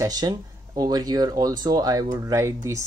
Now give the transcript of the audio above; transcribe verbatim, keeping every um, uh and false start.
Session. Over here also I would write the